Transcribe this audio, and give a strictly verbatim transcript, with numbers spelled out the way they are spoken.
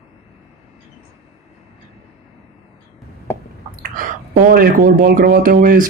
और एक और बॉल करवाते हुए इस।